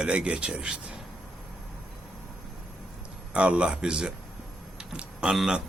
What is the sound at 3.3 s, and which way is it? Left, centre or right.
A man's voice, centre.